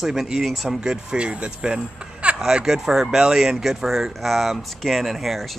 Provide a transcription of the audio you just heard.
Been eating some good food that's been good for her belly and good for her skin and hair.